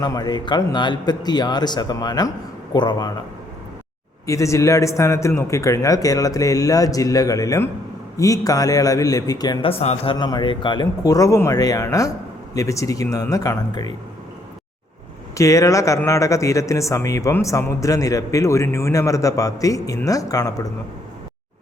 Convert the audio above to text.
മഴയേക്കാൾ 46% കുറവാണ്. ഇത് ജില്ലാടിസ്ഥാനത്തിൽ നോക്കിക്കഴിഞ്ഞാൽ കേരളത്തിലെ എല്ലാ ജില്ലകളിലും ഈ കാലയളവിൽ ലഭിക്കേണ്ട സാധാരണ മഴയേക്കാളും കുറവ് മഴയാണ് ലഭിച്ചിരിക്കുന്നതെന്ന് കാണാൻ കഴിയും. കേരള കർണാടക തീരത്തിന് സമീപം സമുദ്രനിരപ്പിൽ ഒരു ന്യൂനമർദ്ദ പാത്തി ഇന്ന് കാണപ്പെടുന്നു.